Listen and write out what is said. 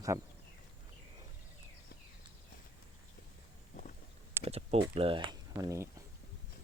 ครับ ก็จะปลูกเลยวันนี้